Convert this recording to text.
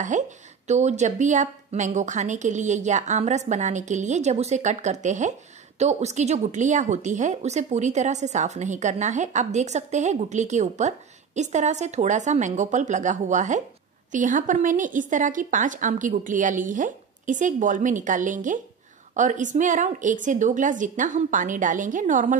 है। तो जब भी आप मैंगो खाने के लिए या आमरस बनाने के लिए जब उसे कट करते हैं तो उसकी जो गुठलियाँ होती है उसे पूरी तरह से साफ नहीं करना है। आप देख सकते हैं गुठली के ऊपर इस तरह से थोड़ा सा मैंगो पल्प लगा हुआ है। तो यहाँ पर मैंने इस तरह की 5 आम की गुठलियाँ ली है। इसे एक बॉल में निकाल लेंगे और इसमें अराउंड 1 से 2 ग्लास जितना हम पानी डालेंगे, नॉर्मल।